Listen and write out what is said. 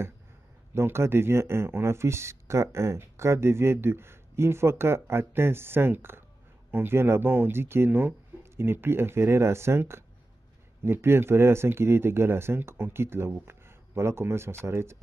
Donc K devient 1. On affiche K1. K devient 2. Une fois K atteint 5, on vient là-bas, on dit que non, il n'est plus inférieur à 5. Il n'est plus inférieur à 5, il est égal à 5. On quitte la boucle. Voilà comment on s'arrête.